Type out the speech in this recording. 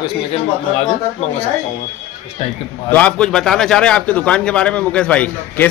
इसमें से मंगा सकता हूँ मैं इस टाइप के। तो आप कुछ बताना चाह रहे हैं आपकी दुकान के बारे में मुकेश भाई?